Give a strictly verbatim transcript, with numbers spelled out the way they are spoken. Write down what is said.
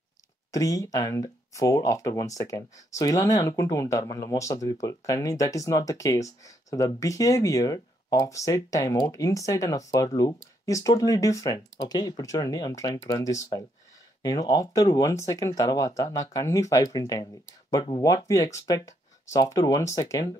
three and four after one second. So ఇలానే అనుకుంటూ ఉంటారు మనలో most of the people, కానీ that is not the case. So the behavior of set timeout inside and a for loop is totally different. Okay, ఇప్పుడు చూడండి, I'm trying to run this file. నేను after one second తర్వాత నాకు అన్ని five print అయింది. But what we expect? So after one second.